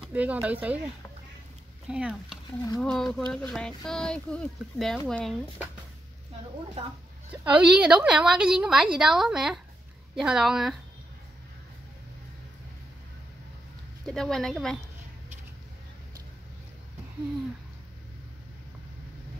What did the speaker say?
Đi con tự xử coi. Thấy không? Ô, các bạn ơi, thịt đẻ hoàng. Ừ, viên này đúng nè, qua cái viên có bãi gì đâu á mẹ. Giờ hồi đòn à. Thịt đã quen này các bạn.